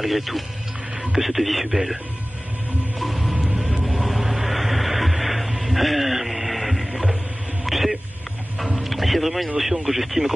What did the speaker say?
Malgré tout, que cette vie fut belle. Tu sais, s'il y a vraiment une notion que j'estime.